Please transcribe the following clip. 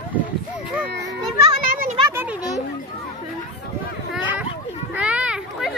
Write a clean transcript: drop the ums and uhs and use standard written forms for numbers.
你帮我拿着，你帮我给弟弟。啊！为什